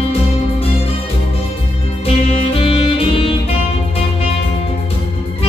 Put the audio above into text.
(no speech)